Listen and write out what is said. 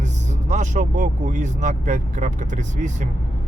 З нашого боку і знак 5.38.